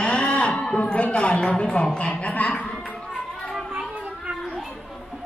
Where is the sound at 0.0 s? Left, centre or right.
Left.